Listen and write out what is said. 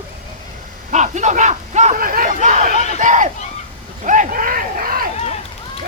가, 준호 가! 가! 가! 가! 가!